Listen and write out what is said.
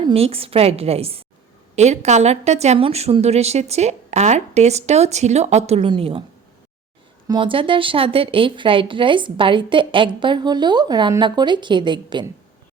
Mix fried rice. এর কালারটা যেমন সুন্দর এসেছে আর টেস্টটাও ছিল অতুলনীয়। মজাদার স্বাদের এই ফ্রাইড রাইস বাড়িতে একবার হলেও রান্না করে খেয়ে দেখবেন।